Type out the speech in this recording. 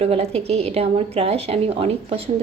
ছোটোবেলা থেকেই এটা আমার ক্রাশ, আমি অনেক পছন্দ।